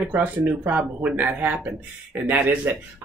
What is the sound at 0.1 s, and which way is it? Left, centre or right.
Speech, right.